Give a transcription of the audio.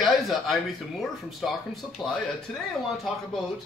Guys, I'm Ethan Moore from Stockroom Supply. Today I want to talk about